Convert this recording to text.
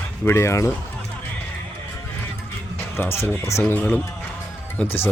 ഇവിടെയാണ് പ്രസംഗങ്ങളും മറ്റ്.